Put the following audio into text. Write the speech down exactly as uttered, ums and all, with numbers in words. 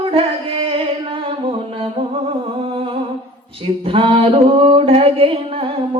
ನಮೋ ನಮೋ, ಸಿದ್ಧಾರೂಢಗೆ ನಮೋ.